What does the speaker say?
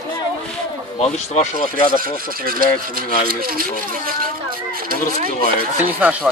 Малыш с вашего отряда просто проявляет феноменальные способности. Он раскрывается. Это не с нашего.